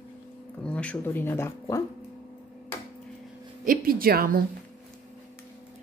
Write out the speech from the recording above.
Con una ciotolina d'acqua e pigiamo.